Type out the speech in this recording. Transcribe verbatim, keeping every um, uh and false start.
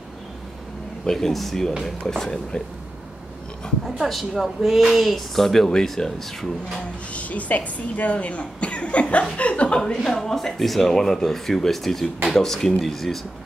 But you can see uh, quite fat, right? I thought she got waist. Got a bit of waist, yeah, it's true. Yeah, she sexy girl, you know. So more sexy. These are one of the few besties without skin disease.